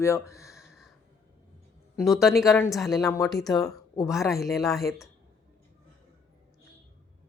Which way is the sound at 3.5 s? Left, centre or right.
Centre.